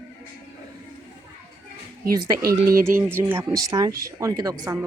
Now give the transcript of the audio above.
%57 indirim yapmışlar. 12.99.